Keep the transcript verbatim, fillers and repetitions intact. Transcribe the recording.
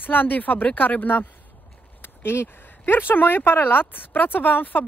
Islandii, fabryka rybna. I pierwsze moje parę lat pracowałam w fabryce.